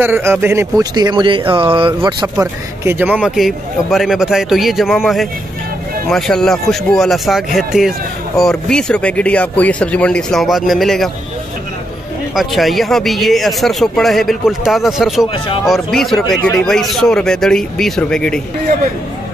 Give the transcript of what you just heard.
बहनें पूछती है मुझे व्हाट्सएप पर कि जमामा के बारे में बताए, तो ये जमामा है, माशाल्लाह खुशबू वाला साग है तेज़, और 20 रुपए गिड़ी आपको ये सब्ज़ी मंडी इस्लामाबाद में मिलेगा। अच्छा, यहाँ भी ये सरसों पड़ा है, बिल्कुल ताज़ा सरसों, और 20 रुपए गिड़ी भाई, 100 रुपये दड़ी, 20 रुपए गिड़ी।